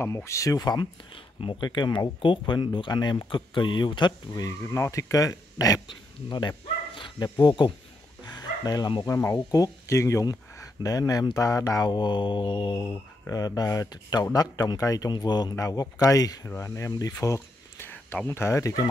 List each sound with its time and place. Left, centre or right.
0.0 s speech: left
0.6 s speech: left
3.3 s speech: left
4.7 s speech: left
6.2 s speech: left
8.2 s dog: left
9.0 s speech: left
13.3 s speech: left
15.5 s speech: left
16.4 s speech: left
17.7 s speech: left